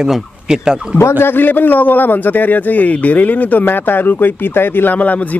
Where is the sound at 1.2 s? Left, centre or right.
Left.